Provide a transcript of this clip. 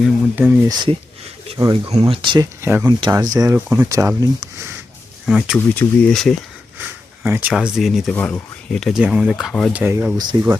এর মধ্যে আমি এসেছি, সবাই ঘুমাচ্ছে, এখন চার্জ দেওয়ারও কোনো চাপ নেই। আমি চুপি চুপি এসে আমি চার্জ দিয়ে নিতে পারবো। এটা যে আমাদের খাওয়ার জায়গা, বুঝতেই পারছি।